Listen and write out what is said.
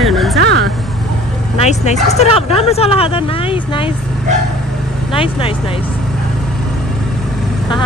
हुनुहुन्छ। Nice nice, कस्तो राम्रो चला त। Nice nice nice nice nice.